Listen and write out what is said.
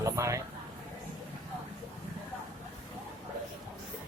ลไม้